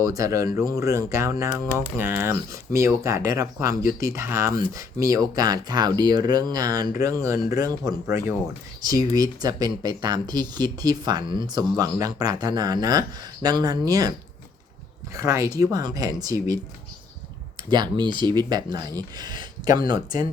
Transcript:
เจริญรุ่งเรืองก้าวหน้างอกงาม มีโอกาสได้รับความยุติธรรม มีโอกาสข่าวดีเรื่องงาน เรื่องเงินเรื่องผลประโยชน์ ชีวิตจะเป็นไปตามที่คิดที่ฝันสมหวังดังปรารถนานะ ดังนั้นเนี่ย ใครที่วางแผนชีวิต อยากมีชีวิตแบบไหน กำหนดเส้น